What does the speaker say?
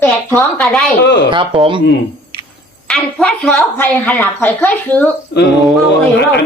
82 ก็ได้ เออ ครับผม อัน พ.ศ. ข่อยหั่นล่ะ ข่อยเคยซื้อ เออ ข่อยเว้า